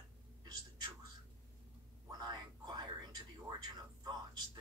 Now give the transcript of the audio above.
Is the truth. When I inquire into the origin of thoughts,